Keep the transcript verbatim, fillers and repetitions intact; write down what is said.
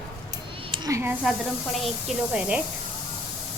ह्या साधारणपणे एक किलो कैऱ्या आहेत.